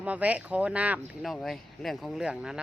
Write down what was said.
มาแวะขอน้ำพี่น้องเอ้ย เรื่องของเรื่องนะ